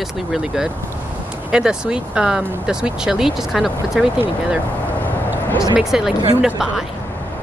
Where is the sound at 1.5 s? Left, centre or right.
Centre.